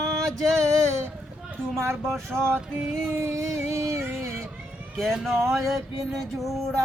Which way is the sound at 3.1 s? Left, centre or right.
Right.